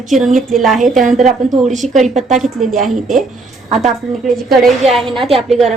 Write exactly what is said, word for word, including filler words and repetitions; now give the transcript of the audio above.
चिरून घेतलेला आहे. त्यानंतर आपण थोडीशी कढीपत्ता घेतलेली आहे इथे. आता आपण इकडे जी कढई जी आहे ना ती आपली गरम.